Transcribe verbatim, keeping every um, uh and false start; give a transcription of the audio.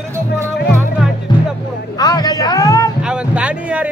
ஆகையால் அவன் தனியார்.